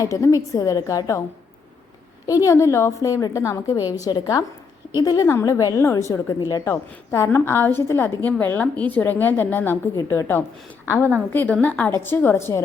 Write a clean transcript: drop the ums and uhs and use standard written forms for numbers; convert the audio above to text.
ആയിട്ടൊന്ന് മിക്സ് ചെയ്തെടുക്കാം കേട്ടോ. ഇനി ഒന്ന് ലോ ഫ്ലെയിമിലിട്ട് നമുക്ക് വേവിച്ചെടുക്കാം. ഇതിൽ നമ്മൾ വെള്ളം ഒഴിച്ചു കൊടുക്കുന്നില്ല കേട്ടോ, കാരണം ആവശ്യത്തിലധികം വെള്ളം ഈ ചുരങ്ങയിൽ തന്നെ നമുക്ക് കിട്ടും കേട്ടോ. അപ്പോൾ നമുക്ക് ഇതൊന്ന് അടച്ച് കുറച്ച് നേരം